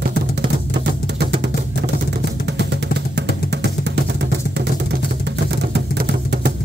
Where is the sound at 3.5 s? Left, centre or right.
Right.